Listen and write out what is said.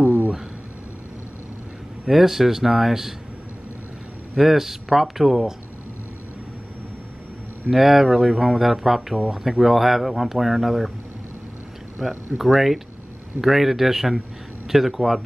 Ooh, this is nice. This prop tool. Never leave home without a prop tool. I think we all have it at one point or another. But great, great addition to the quad.